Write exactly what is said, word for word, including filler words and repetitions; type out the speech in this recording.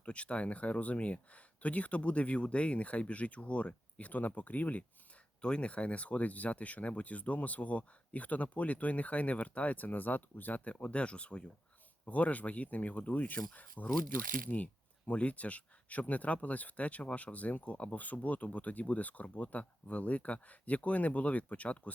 Хто читає, нехай розуміє. Тоді, хто буде в Іудеї, нехай біжить у гори, і хто на покрівлі, той нехай не сходить взяти щонебудь із дому свого, і хто на полі, той нехай не вертається назад узяти одежу свою. Горе ж вагітним і годуючим груддю в ті дні. Моліться ж, щоб не трапилась втеча ваша взимку або в суботу, бо тоді буде скорбота велика, якої не було від початку.